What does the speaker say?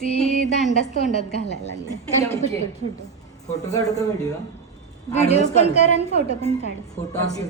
ती दांडाच तोंडात घालायला लागली. काढ की पटपट फोटो. फोटो काढू का व्हिडिओ? व्हिडिओ पण कर आणि फोटो पण काढ. फोटो.